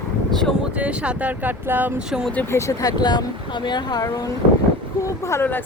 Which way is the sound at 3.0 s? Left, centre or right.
Left.